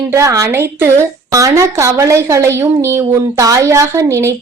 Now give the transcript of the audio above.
அனைத்து மன கவலைகளையும் நீ உன் தாயாக நினைத்து.